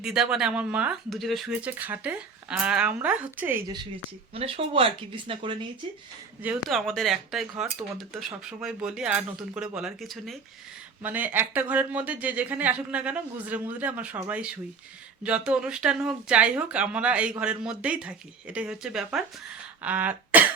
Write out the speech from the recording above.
দিদা মানে আমার মা দুজনে শুয়েছে খাটে, আর আমরা হচ্ছে এই যে শুয়েছি, মানে শোবো আর কি, বিছনা করে নিয়েছি। যেহেতু আমাদের একটাই ঘর, তোমাদের তো সবসময় বলি, আর নতুন করে বলার কিছু নেই। মানে একটা ঘরের মধ্যে যে যেখানে আসুক না কেন গুজরে মুজরে আমরা সবাই শুই, যত অনুষ্ঠান হোক যাই হোক আমরা এই ঘরের মধ্যেই থাকি, এটাই হচ্ছে ব্যাপার। আর